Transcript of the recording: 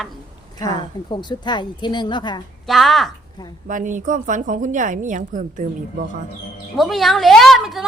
ค่ะ เป็นโค้งสุดท้ายอีกทีหนึ่งเนาะค่ะ จ้า ค่ะ บัดนี้ความฝันของคุณยายมีหยังเพิ่มเติมอีกบ่คะ บ่มีหยังเลยมีแต่